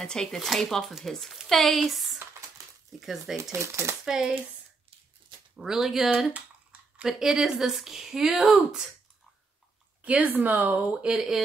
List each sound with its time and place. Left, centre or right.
0.0 s speech: centre
3.5 s speech: right
4.0 s speech: centre
5.6 s speech: centre
6.0 s speech: right
7.1 s speech: centre
10.0 s speech: right
11.1 s speech: centre